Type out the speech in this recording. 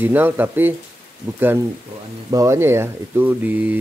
Original tapi bukan bawaannya ya, itu di.